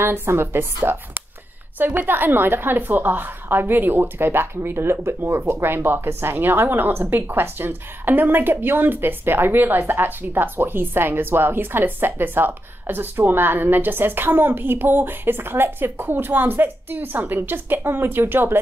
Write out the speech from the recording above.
Some of this stuff. So with that in mind, I kind of thought, oh, I really ought to go back and read a little bit more of what Graham Barker's saying. You know, I want to answer big questions. And then when I get beyond this bit, I realise that actually that's what he's saying as well. He's kind of set this up as a straw man and then just says, come on, people, it's a collective call to arms. Let's do something. Just get on with your job.